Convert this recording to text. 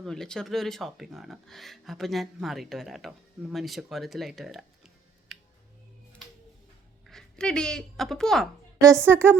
ഒന്നുമില്ല, ചെറിയൊരു ഷോപ്പിംഗ് ആണ്. അപ്പോൾ ഞാൻ മാറിയിട്ട് വരാം കേട്ടോ, മനുഷ്യക്കോലത്തിലായിട്ട് വരാം. റെഡി, അപ്പോൾ പോവാം. ഡ്രസ്സൊക്കെ.